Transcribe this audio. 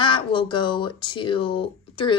That will go to through.